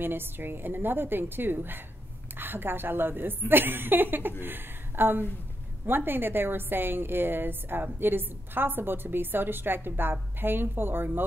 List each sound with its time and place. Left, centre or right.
0.0 s a woman's voice: right